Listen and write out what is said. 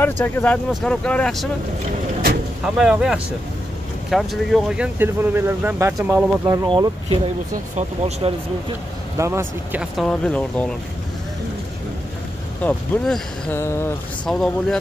Chaki, задний мост, korobkalari yaxshimi? Hamma yog'i yaxshi. Kamchiligi yo'q ekan. Telefon nomerlaridan barcha ma'lumotlarni olib, kerak bo'lsa sotib olishlaringiz mumkin. Damas 2 avtomobili, o'rtoqlar. Xo'p, buni savdo bo'lyapti.